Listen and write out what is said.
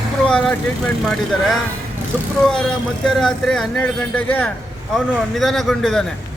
ಶುಕ್ರವಾರ ಟ್ರೀಟ್ಮೆಂಟ್ ಮಾಡಿದ್ದಾರೆ. ಶುಕ್ರವಾರ ಮಧ್ಯರಾತ್ರಿ 12 ಗಂಟೆಗೆ ಅವನು ನಿಧನಗೊಂಡಿದ್ದಾನೆ.